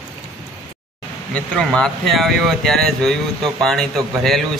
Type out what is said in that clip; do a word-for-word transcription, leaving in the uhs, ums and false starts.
મિત્રો, માથે આવ્યો ત્યારે જોયું તો પાણી તો ભરેલું.